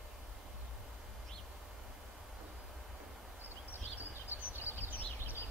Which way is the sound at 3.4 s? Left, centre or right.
Right.